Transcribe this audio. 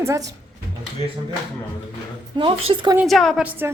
A tu nie są pierwsze mamy dopiero. No, wszystko nie działa, patrzcie.